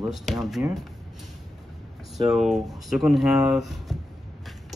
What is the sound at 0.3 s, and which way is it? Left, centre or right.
Speech, centre.